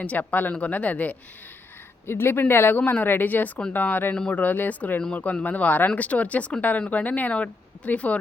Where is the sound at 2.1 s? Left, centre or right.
Left.